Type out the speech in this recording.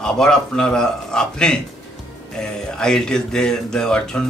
আবার আপনি আইএলটিএস দেওয়ার জন্য।